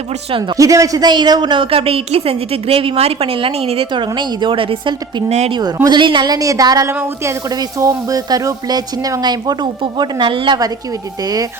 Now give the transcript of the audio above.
பிடிச்சிட்டு வந்தோம். இதை வச்சு தான் இரவு உணவுக்கு அப்படியே இட்லி செஞ்சுட்டு கிரேவி மாதிரி பண்ணிடலாம்னு இனிதே தொடங்கினா இதோட ரிசல்ட் பின்னாடி வரும். முதலில் நல்லெண்ணெயை தாராளமாக ஊற்றி அது கூடவே சோம்பு, கருவேப்பிலை, சின்ன வெங்காயம் போட்டு உப்பு போட்டு நல்லா வதக்கி விட்டுட்டு.